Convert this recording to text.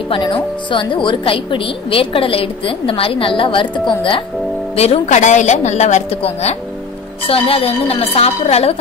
பண்ணணும். ஸோ வந்து ஒரு கைப்பிடி வேர்க்கடலை எடுத்து இந்த மாதிரி நல்லா வறுத்துக்கோங்க. வெறும் கடாயில் நல்லா வறுத்துக்கோங்க. ஸோ வந்து அதை வந்து நம்ம சாப்பிட்ற அளவுக்கு.